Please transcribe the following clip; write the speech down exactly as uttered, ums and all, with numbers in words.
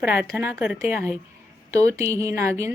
प्रार्थना करते आहे. तो ती ही नागिन.